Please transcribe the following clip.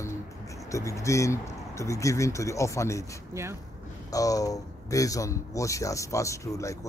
To be given to the orphanage. Yeah. Based on what she has passed through, like.